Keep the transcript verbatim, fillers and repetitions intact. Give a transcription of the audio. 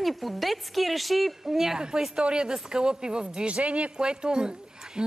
И по-детски реши някаква история да скалъпи в движение, което...